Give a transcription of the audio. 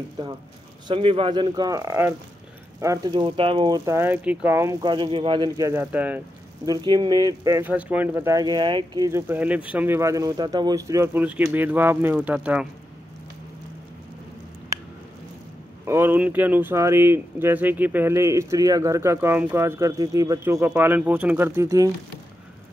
था। समविभाजन का अर्थ जो होता है वो होता है कि काम का जो विभाजन किया जाता है। दुर्खीम में फर्स्ट पॉइंट बताया गया है कि जो पहले समविभाजन होता था वो स्त्री और पुरुष के भेदभाव में होता था, और उनके अनुसार ही जैसे कि पहले स्त्रियां घर का काम काज करती थी, बच्चों का पालन पोषण करती थी।